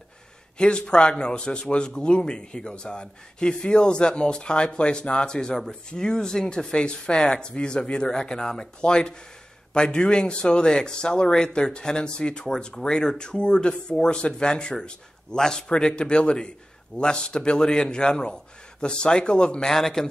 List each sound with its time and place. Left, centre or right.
0.6 s speech: centre